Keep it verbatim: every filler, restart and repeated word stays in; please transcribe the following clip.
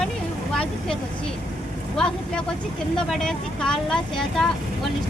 అని వాకిట్లోకి వచ్చి వాకిట్లోకి వచ్చి కింద పడేసి కాళ్ళ చేత వాళ్ళు.